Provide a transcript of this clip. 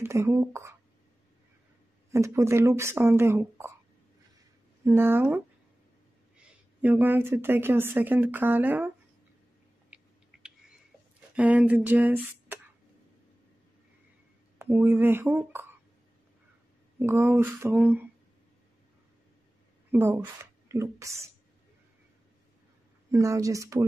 The hook and put the loops on the hook. Now you're going to take your second color and just with the hook go through both loops. Now just pull.